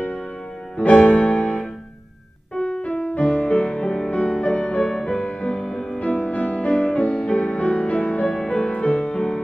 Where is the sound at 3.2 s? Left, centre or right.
Left.